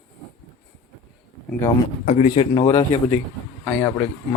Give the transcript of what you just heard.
કે આગળ સાઈડ નવરા છે બધી. અહીંયા આપણે.